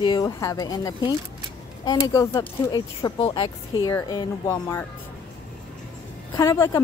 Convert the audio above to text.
Do have it in the pink, and it goes up to a triple X here in Walmart. Kind of like a